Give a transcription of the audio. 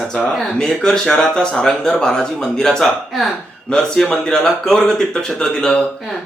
मेहकर शहराचा सारंगधर बालाजी मंदिराचा नरसिंह मंदिराला कवर्ग तीर्थक्षेत्र दिलं.